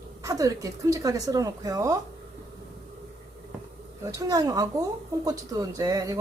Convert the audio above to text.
파도 이렇게 큼직하게 썰어 놓고요. 이거 청양하고 홍고추도 이제 이거.